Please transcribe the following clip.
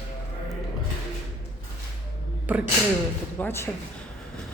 Прикрили тут, бачите?